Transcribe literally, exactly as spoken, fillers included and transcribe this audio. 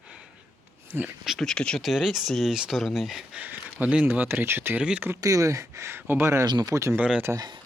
Штучки чотири з цієї сторони. один, два, три, чотири. Відкрутили обережно, потім берете.